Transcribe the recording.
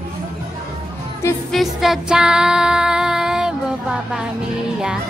This is the time of Mamma Mia.